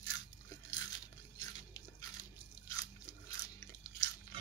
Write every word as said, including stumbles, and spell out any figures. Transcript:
(no speech)